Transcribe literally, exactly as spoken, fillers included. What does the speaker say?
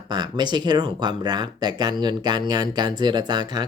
ปากไม่ใช่แค่เรื่องของความรัก แต่การเงินการงานการเจรจาค้า